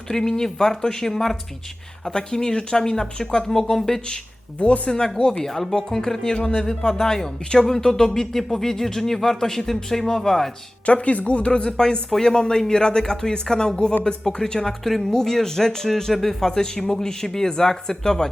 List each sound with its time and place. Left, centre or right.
0.1 s speech: centre
4.6 s speech: left
5.4 s speech: centre
10.8 s speech: left; by 16.5 s centre
16.5 s speech: left